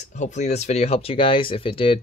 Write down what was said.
Hopefully this video helped you guys. If it did,